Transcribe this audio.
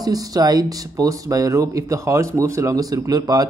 Is tied post by a rope. If the horse moves along a circular path,